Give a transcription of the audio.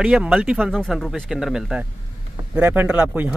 बढ़िया multi function sunroof इसके अंदर मिलता है। ग्रैब हैंडल आपको यहाँ।